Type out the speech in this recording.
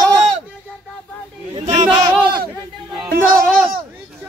जिंदाबाद। जिंदाबाद।